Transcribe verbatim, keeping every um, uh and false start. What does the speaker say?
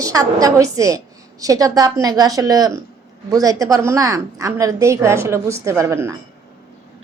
স্বাদটা হয়েছে সেটা তো আপনাকে আসলে বুঝাইতে পারবো না, আপনারা দেখে আসলে বুঝতে পারবেন না।